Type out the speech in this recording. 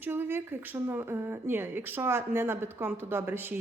Чоловік, якщо, ну, ні, якщо не набитком, то добре 6.